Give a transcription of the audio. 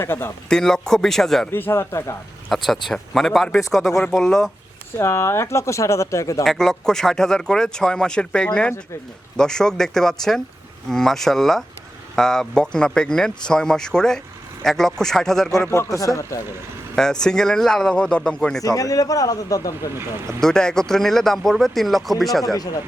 টাকা দাম। 3,20,000। 20,000 টাকা। আচ্ছা আচ্ছা, মানে পার পিস কত করে পড়লো? 1,60,000 টাকা দাম। 1,60,000 করে 6 মাসের প্রেগনেন্ট। মাসের pregnant। দর্শক দেখতে পাচ্ছেন মাশাল্লাহ, বকনা প্রেগনেন্ট 6 মাস করে 1,60,000 করে পড়তেছে। 1,60,000 টাকা করে। সিঙ্গেল নিলে আলাদাভাবে দরদাম করে নিতে হবে। সিঙ্গেল নিলে পরে আলাদা দরদাম করে নিতে হবে। দুইটা একত্রে নিলে দাম পড়বে 3,20,000। 3,20,000।